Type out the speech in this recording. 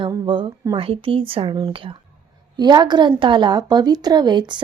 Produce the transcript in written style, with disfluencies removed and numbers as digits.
व माहिती जाणून घ्या. या ग्रंथाला पवित्र वेद.